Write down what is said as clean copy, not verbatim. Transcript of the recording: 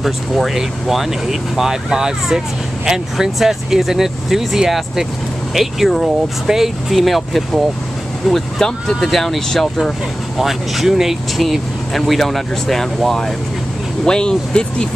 Number's 481-8556, and Princess is an enthusiastic 8-year-old spayed female pit bull who was dumped at the Downey shelter on June 18th, and we don't understand why. Weighing 54